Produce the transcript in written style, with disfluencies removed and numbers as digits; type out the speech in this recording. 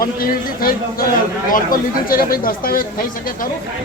Loan કેવી રીતે થઈ, લોન પર લીધું છે કે ભાઈ દસ્તાવેજ થઈ શકે ખરું?